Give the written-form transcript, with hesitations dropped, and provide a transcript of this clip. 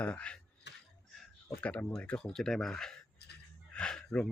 โอกาสอำนวยก็คงจะได้มา ร่วม